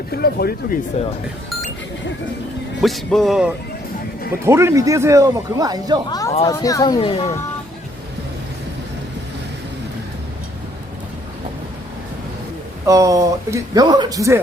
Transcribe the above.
필러 거리 쪽에 있어요. 뭐 돌을 믿으세요? 뭐 그런 거 아니죠? 아, 세상에. 여기 명함을 주세요.